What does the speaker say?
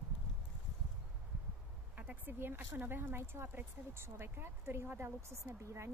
A tak si viem ako nového majiteľa predstaviť človeka, ktorý hľadá luxusné bývanie.